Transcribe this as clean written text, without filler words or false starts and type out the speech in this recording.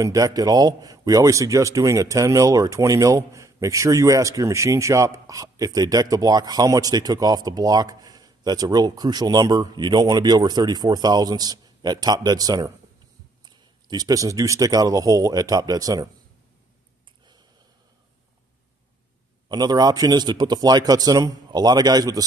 Decked at all. We always suggest doing a 10 mil or a 20 mil. Make sure you ask your machine shop if they decked the block, how much they took off the block. That's a real crucial number. You don't want to be over 34 thousandths at top dead center. These pistons do stick out of the hole at top dead center. Another option is to put the Flycuts in them. A lot of guys with the